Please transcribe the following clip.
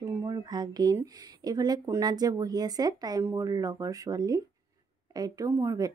মোৰ ভাগিন। এইফালে কোণাত যে বহি আছে, তাই মোৰ লগৰ ছোৱালী। এইটো মোৰ।